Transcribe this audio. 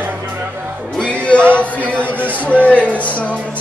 We all feel this way sometimes.